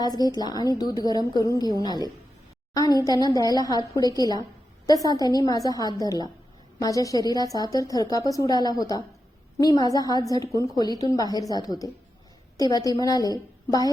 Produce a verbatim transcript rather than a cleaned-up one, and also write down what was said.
Glass घेतला आणि दूध गरम करून घेऊन आले आणि त्यांना द्यायला हात पुढे केला तसा त्यांनी माझा हात धरला. माझ्या शरीराचा तर थरकापच उडाला होता. मी माझा हात झटकून खोलीतून बाहेर जात होते तेव्हा ते म्हणाले, बाहेर.